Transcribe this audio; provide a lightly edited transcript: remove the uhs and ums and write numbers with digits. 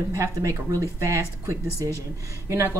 have to make a really fast, quick decision. You're not going